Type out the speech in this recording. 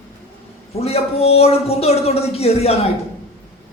പുള്ളി എപ്പോഴും കുന്തം എടുത്തുകൊണ്ട് നിൽക്കുക എറിയാനായിട്ട്.